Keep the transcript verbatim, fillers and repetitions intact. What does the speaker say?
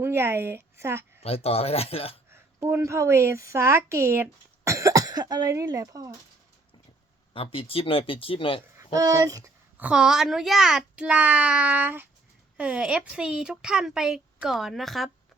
งใหญ่สะ ไปต่อไม่ได้แล้ว ปูนพเวสาเกต อะไรนี่แหละพ่อ เอาปิดคลิปหน่อยปิดคลิปหน่อย เออ ขออนุญาตลา เออ FC ทุกท่านไปก่อนนะครับ